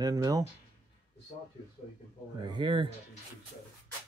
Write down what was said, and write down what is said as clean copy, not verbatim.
End mill right here.